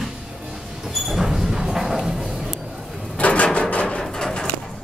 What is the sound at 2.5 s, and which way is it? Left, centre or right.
Vehicle, centre.